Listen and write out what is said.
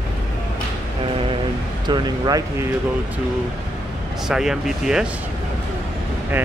And turning right here, you go to Siam BTS.